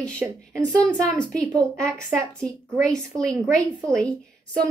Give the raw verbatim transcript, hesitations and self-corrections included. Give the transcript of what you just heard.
And sometimes people accept it gracefully and gratefully. Sometimes